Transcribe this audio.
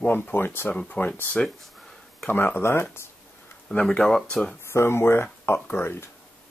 1.7.6, come out of that, and then we go up to firmware upgrade.